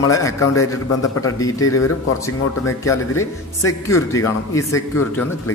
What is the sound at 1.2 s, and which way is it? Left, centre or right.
Speech, centre.